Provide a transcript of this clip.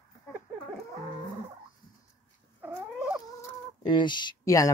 És ilyen.